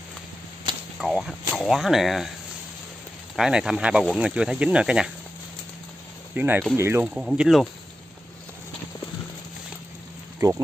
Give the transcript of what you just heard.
Cỏ nè. Cái này thăm hai ba quận rồi chưa thấy dính rồi cả nhà. Chuyến này cũng vậy luôn, cũng không dính luôn. Chuột.